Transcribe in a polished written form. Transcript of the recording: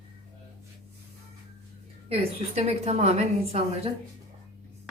Evet, süslemek tamamen insanların